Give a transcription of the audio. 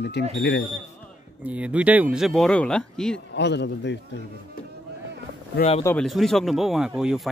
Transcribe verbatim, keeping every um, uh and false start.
Tim खेलिरहेको छ। ए, दुइटै हुनु चाहिँ बडो होला कि? हजुर हजुर, दुई। र अब तपाईँहरूले सुनिसक्नुभयो उहाँको यो।